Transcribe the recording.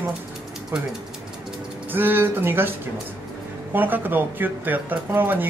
ます。こういうふうにずーっと逃がしてきます。この角度をキュッとやったら、このまま逃